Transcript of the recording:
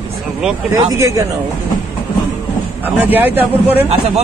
এদিকে কেন আমরা যাই, তারপর করেন। আচ্ছা।